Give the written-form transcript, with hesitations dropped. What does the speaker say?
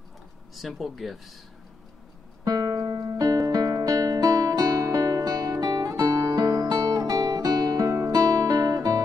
Simple Gifts.